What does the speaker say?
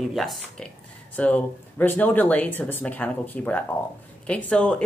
Yes, okay. So there's no delay to this mechanical keyboard at all. Okay, so